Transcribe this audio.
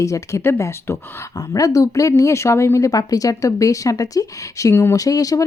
চাট খেতে ব্যস্ত। আমরা দু প্লেট নিয়ে সবাই মিলে পাপড়ি চাট তো বেশ সাঁটাচ্ছি। সিংহমশাই এসে বলে,